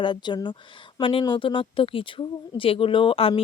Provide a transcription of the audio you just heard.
জন্য, মানে নতুনত্ব কিছু যেগুলো আমি।